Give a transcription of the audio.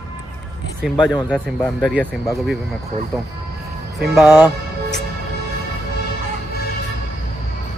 Simba जो है, Simba अंदर ही है, सिम्बा को भी मैं खोलता हूँ। सिम्बा।